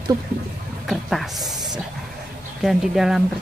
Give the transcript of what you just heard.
Tutup kertas. Dan di dalam